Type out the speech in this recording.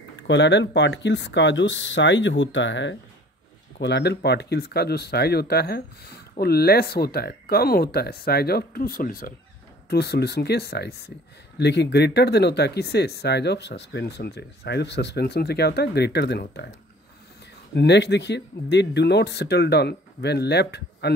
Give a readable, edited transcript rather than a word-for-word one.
Colloidal particles का जो size होता है, कोलाइडल पार्टिकल्स का जो साइज होता है वो लेस होता है, कम होता है size of true solution, true solution के साइज से, लेकिन ग्रेटर देन होता है किससे, size of suspension से। Size of suspension से क्या होता है, ग्रेटर देन होता है। नेक्स्ट देखिए, they do not settle down when left.